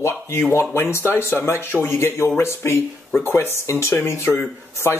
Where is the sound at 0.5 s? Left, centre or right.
Left.